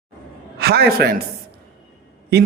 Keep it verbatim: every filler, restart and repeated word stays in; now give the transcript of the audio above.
Hi friends.